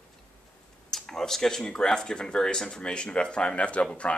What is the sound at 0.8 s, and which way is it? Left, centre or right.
Speech, centre.